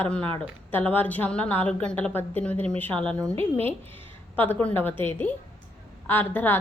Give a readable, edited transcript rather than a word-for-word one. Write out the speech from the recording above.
నాడు తెల్లవారుజామున 4:18 నుండి మే 11వ తేదీ అర్ధరాత్రి.